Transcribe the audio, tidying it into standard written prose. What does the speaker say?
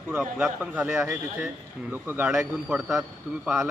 भरपूर अपघात पण झाले आहे तिथे. लोक गाड्या घेऊन पडतात. तुम्ही पाहिलं.